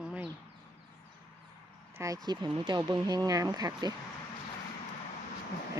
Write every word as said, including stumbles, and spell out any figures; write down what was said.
ไม่ ถ่ายคลิปให้หมูเจ้าเบิ่งให้งามคักเด้